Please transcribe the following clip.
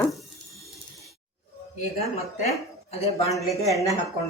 ಈಗ ಮತ್ತೆ ಅದೇ ಬಾಣಲಿಗೆ ಎಣ್ಣೆ ಹಾಕ್ಕೊಂಡು.